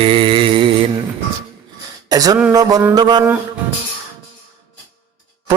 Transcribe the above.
এজন্য বন্ধুগণ।